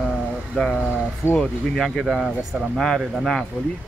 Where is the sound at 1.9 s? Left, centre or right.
Centre.